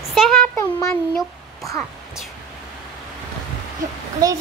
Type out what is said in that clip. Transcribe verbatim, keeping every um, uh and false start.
Say hi to my new pot.